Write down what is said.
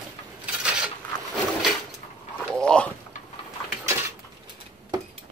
Oh.